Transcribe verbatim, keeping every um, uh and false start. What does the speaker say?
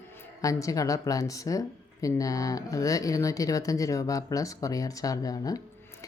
അഞ്ച് colour plants. പിന്നെ അത് ഇരുന്നൂറ്റി ഇരുപത്തഞ്ച് രൂപ പ്ലസ് കൊറിയർ ചാർജാണ്.